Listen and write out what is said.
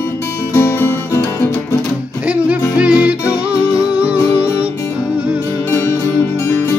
And lift feet up.